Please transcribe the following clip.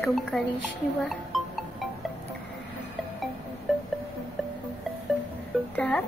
Коричневая. Так.